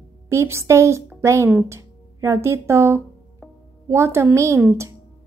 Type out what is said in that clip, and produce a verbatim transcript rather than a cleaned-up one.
Beef steak blend, rau tía tô. Water mint.